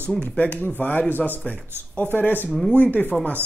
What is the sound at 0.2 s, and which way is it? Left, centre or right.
Speech, left.